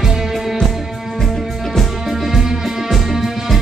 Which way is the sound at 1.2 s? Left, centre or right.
Centre.